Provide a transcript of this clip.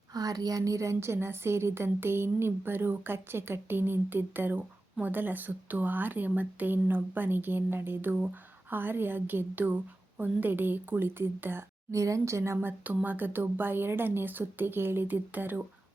ಆರ್ಯ, ನಿರಂಜನ ಸೇರಿದಂತೆ ಇನ್ನಿಬ್ಬರು ಕಚ್ಚೆಕಟ್ಟಿ ನಿಂತಿದ್ದರು. ಮೊದಲ ಸುತ್ತು ಆರ್ಯ ಮತ್ತೆ ಇನ್ನೊಬ್ಬನಿಗೆ ನಡೆದು ಆರ್ಯ ಗೆದ್ದು ಒಂದೆಡೆ ಕುಳಿತಿದ್ದ. ನಿರಂಜನ ಮತ್ತು ಮಗದೊಬ್ಬ ಎರಡನೇ ಸುತ್ತಿಗೆ ಇಳಿದಿದ್ದರು.